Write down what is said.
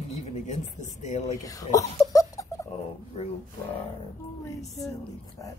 Even against the snail like a friend. Oh, Rhubarb. Oh my you silly fat.